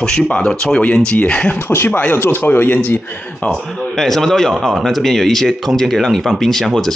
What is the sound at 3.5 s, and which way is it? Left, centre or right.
Speech, centre.